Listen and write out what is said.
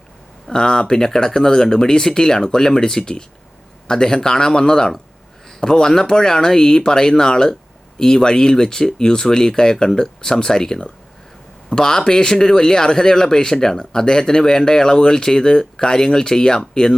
പിന്നെ കിടക്കുന്നത് കണ്ട്, മെഡിസിറ്റിയിലാണ്, കൊല്ലം മെഡിസിറ്റിയിൽ അദ്ദേഹം കാണാൻ വന്നതാണ്. അപ്പോൾ വന്നപ്പോഴാണ് ഈ പറയുന്ന ആൾ ഈ വഴിയിൽ വെച്ച് യൂസുഫ് അലിക്കായെ കണ്ട് സംസാരിക്കുന്നത്. അപ്പോൾ ആ പേഷ്യന്റ് ഒരു വലിയ അർഹതയുള്ള പേഷ്യന്റാണ്. അദ്ദേഹത്തിന് വേണ്ട ഇളവുകൾ ചെയ്ത് കാര്യങ്ങൾ ചെയ്യാം എന്ന്.